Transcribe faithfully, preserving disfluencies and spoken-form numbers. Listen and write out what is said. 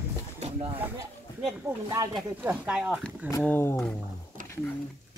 នេះកំពុងកណ្ដាលចេះគេជះកាយអស់ អូ។